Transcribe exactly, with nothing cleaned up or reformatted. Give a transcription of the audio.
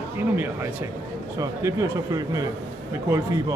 Endnu mere high-tech. Så det blev så født med, med kulfiber.